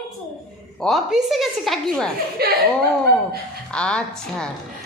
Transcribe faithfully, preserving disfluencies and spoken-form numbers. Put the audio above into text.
অফিসে গেছে কাকিমা। ও আচ্ছা।